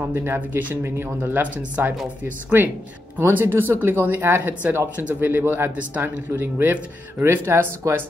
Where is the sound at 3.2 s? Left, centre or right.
Right.